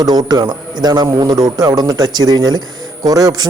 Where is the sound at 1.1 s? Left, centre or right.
Right.